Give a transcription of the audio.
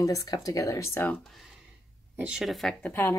This cup together, so it should affect the pattern.